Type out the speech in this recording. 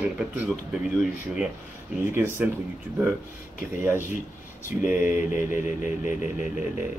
Je répète toujours dans toutes mes vidéos, je suis rien. Je suis qu'un simple youtubeur qui réagit sur les